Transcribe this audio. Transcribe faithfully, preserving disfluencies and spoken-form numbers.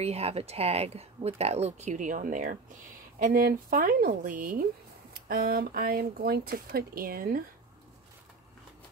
You have a tag with that little cutie on there. And then finally, um, I am going to put in